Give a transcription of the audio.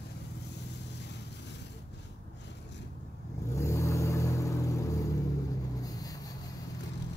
(no speech)